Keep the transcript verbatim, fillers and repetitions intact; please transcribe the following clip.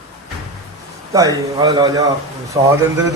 ഇതായി നിങ്ങളെ സ്വാതന്ത്ര്യ.